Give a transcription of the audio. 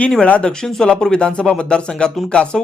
3 वेळा दक्षिण सोलापूर विधानसभा मतदारसंघातून कासव.